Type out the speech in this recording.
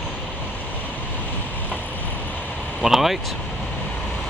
108.